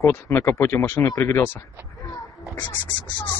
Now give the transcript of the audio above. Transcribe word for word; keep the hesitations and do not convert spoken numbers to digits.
Кот на капоте машины пригрелся. Кс-кс-кс-кс.